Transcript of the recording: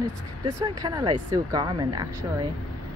This one kind of like silk garment actually.